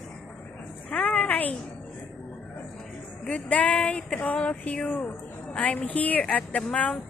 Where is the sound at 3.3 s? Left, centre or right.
Centre.